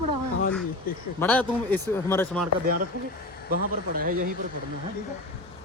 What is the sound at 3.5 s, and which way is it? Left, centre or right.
Speech, right.